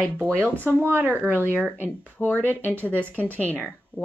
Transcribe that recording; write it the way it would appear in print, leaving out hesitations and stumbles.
I boiled some water earlier and poured it into this container.